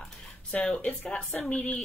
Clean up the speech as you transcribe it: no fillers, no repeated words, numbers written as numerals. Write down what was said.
So it's got some meaty